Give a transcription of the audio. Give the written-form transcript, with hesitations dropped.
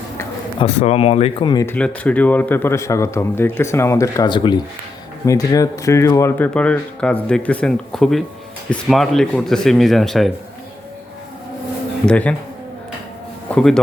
আসসালামু আলাইকুম, মিথিলা 3D ওয়ালপেপারে স্বাগতম। দেখতেছেন আমাদের কাজগুলি, মিথিলা 3D ওয়ালপেপারের কাজ দেখতেছেন, খুবই স্মার্টলি করতেছে মিজান সাহেব। দেখেন খুবই।